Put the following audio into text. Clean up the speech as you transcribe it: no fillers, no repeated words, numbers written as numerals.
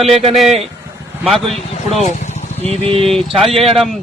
లేకనే మాకు ఇప్పుడు ఇది చాలు చేయడం.